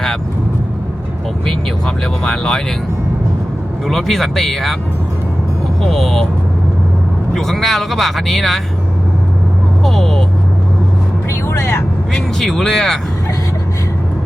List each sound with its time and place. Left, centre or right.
2.2 s speech: centre
3.8 s speech: centre
5.8 s speech: centre
7.3 s speech: centre
9.8 s vehicle: centre
11.4 s vehicle: left
12.1 s speech: centre